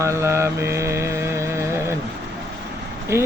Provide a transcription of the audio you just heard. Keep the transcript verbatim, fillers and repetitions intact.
আলামিন।